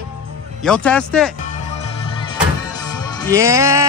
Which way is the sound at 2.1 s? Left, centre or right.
Centre.